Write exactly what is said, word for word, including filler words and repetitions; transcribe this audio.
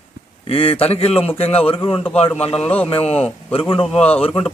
ఈ తనిఖీల్లో ముఖ్యంగా వరికుంటపాడు మండలంలో మేము వరికుంట వరికుంట.